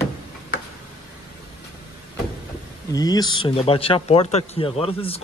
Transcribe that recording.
Isso, ainda bati a porta aqui. Agora vocês